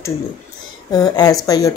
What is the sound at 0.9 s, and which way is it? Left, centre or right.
Speech, centre.